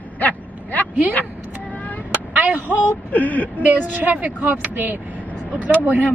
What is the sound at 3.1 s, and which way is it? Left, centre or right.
Speech, left.